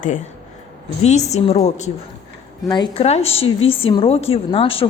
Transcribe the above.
8 років. Найкращі 8 років нашого.